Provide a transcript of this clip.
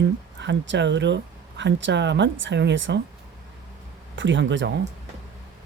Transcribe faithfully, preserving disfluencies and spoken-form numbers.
한자어로 한자만 사용해서 풀이한 거죠.